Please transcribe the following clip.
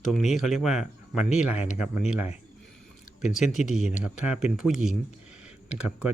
ตรงนี้เขาเรียกว่า money line นะครับ money line เป็นเส้นที่ดีนะครับ ถ้าเป็นผู้หญิง นะครับก็